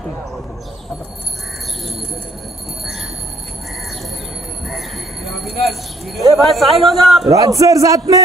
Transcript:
ए भाई साइड हो जा। राज सर साथ में।